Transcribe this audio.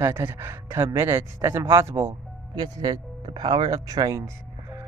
10 minutes? That's impossible. Yes, it is. The power of trains.